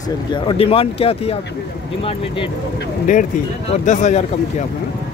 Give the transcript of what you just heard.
Cell किया। और demand क्या थी आपकी? डिमांड में 1.5 थी और 10,000 कम किया आपने।